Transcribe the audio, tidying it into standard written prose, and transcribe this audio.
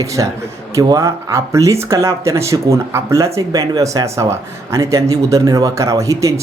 पेक्षा किंवा आपलीच कला त्यांना शिकवून आपलाच एक बँड व्यवसाय असावा आणि त्यांनी उदरनिर्वाह करावा, ही त्यांची.